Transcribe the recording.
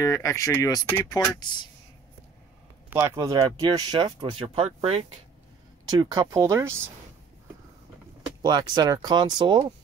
Your extra USB ports, black leather wrap gear shift with your park brake, two cup holders, black center console.